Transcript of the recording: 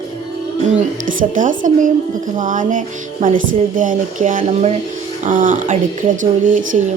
സദാസമയം ഭഗവാനെ മനസ്സിൽ ധ്യാനിക്കുക. നമ്മൾ അടുക്കള ജോലി ചെയ്യും.